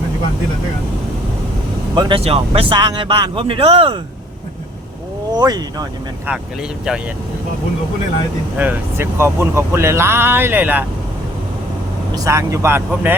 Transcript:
อยู่บ้านที่ละด้วยกัน เบิ่งได้สิออกไปสร้างให้บ้านผมนี่เด้อ โอ้ยเนาะ จะแม่นคักอีหลีซุมเจ้าเฮ็ด ขอบคุณ ขอบคุณหลายๆ ติ เออ สิขอบคุณ ขอบคุณหลายๆ เลยล่ะ ไปสร้างอยู่บ้านผมแหน